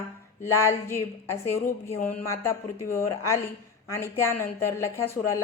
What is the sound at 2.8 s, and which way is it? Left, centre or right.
A woman's voice, centre.